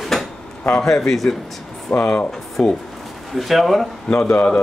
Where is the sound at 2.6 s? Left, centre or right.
Centre.